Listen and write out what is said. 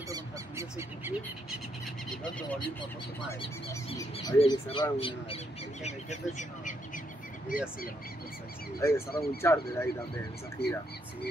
Contra Gimnasia y Jujuy, y el otro volvimos a Puerto Madryn. Así. Había que cerrar un. El jefe ese no quería hacer la cosa así. Había que cerrar un charter ahí también, esa gira. Sí.